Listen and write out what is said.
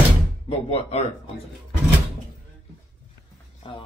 But what? Or, I'm sorry.